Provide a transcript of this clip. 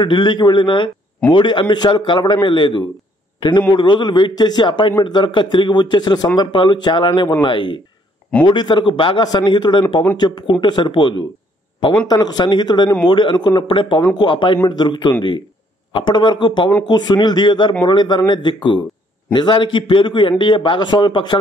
ఢిల్లీకి వెళ్లినా మోడీ అమిత్ షాలు కలవడమే లేదు. 2-3 రోజులు వెయిట్ చేసి అపాయింట్మెంట్ దొరక్క తిరిగి వచ్చేసిన సందర్భాలు చాలానే ఉన్నాయి. మోడీ తనకు బాగా సన్నిహితుడని పవన్ చెప్పుకుంటే సరిపోదు. పవన్ తనకు సన్నిహితుడని మోడీ అనుకున్నప్పుడే పవన్కు అపాయింట్మెంట్ దొరుకుతుంది. అప్పటి వరకు పవన్కు సునీల్ దియోధర్, మురళీధరనే దిక్కు. నిజానికి పేరుకు ఎన్డీఏ భాగస్వామ్య పక్షాల